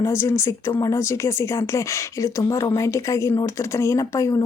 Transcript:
ಮನೋಜಿಗೆ ಸಿಕ್ತು. ಮನೋಜಿಗೆ ಸಿಗಂತಲೇ ಇಲ್ಲಿ ತುಂಬ ರೊಮ್ಯಾಂಟಿಕ್ ಆಗಿ ನೋಡ್ತಿರ್ತಾನೆ. ಏನಪ್ಪ ಇವನು.